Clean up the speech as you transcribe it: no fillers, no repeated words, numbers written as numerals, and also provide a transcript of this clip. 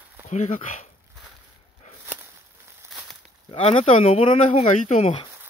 これがか。あなたは登らない方がいいと思う。